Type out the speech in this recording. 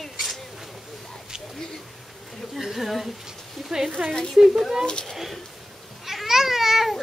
You playing hide and seek with them?